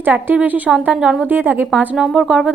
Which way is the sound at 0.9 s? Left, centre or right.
Right.